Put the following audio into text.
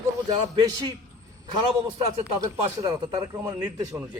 করবো যারা বেশি খারাপ অবস্থা আছে তাদের পাশে দাঁড়াতে, তারেক রহমানের নির্দেশ অনুযায়ী।